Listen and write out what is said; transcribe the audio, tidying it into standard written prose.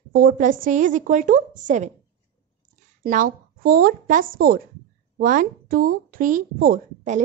4 plus 3 is equal to 7. Now 4 plus 4, 1 2 3 4. पहले।